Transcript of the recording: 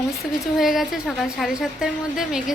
সমস্ত কিছু হয়ে গেছে। সকাল 7:30টার মধ্যে মেয়েকে।